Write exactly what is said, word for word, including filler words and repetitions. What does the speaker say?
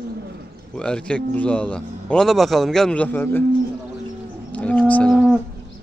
Bu erkek buzağılı. Ona da bakalım. Gel Muzaffer Bey. Aleykümselam.